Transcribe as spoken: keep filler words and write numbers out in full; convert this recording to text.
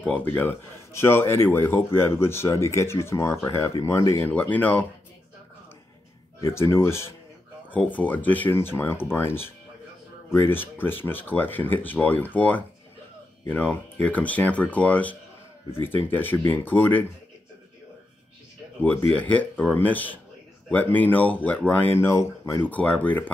Altogether. So anyway, hope you have a good Sunday. Catch you tomorrow for Happy Monday, and let me know if the newest hopeful addition to my Uncle Brian's Greatest Christmas Collection hits Volume four. You know, Here Comes Sanford Claus. If you think that should be included, will it be a hit or a miss? Let me know. Let Ryan know, my new collaborator.